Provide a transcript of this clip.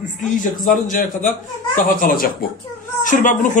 Üstü iyice kızarıncaya kadar daha kalacak bu. Şimdi ben bunu